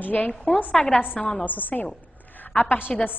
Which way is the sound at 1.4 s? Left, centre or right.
Left.